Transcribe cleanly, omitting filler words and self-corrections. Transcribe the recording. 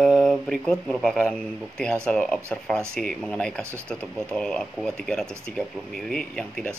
Berikut merupakan bukti hasil observasi mengenai kasus tutup botol Aqua 330 ml yang tidak